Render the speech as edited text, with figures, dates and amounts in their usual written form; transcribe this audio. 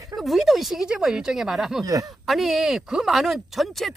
무의도 의식이지 뭐 일종의 말하면. 예. 아니 그 많은 전체.